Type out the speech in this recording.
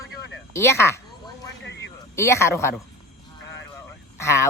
એ હા, એ સારું સારું. હા.